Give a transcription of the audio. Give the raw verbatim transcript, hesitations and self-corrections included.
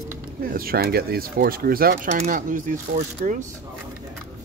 Yeah, let's try and get these four screws out. Try and not lose these four screws.